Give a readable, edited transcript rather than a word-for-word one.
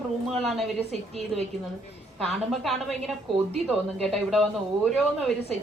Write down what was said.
റൂമുകളാണ് ഇവർ സെറ്റ് ചെയ്ത് വെക്കുന്നത്. കാണുമ്പോൾ കാണുമ്പോൾ ഇങ്ങനെ കൊതി തോന്നും കേട്ടോ. ഇവിടെ വന്ന് ഓരോന്നും ഇവർ സെറ്റ്.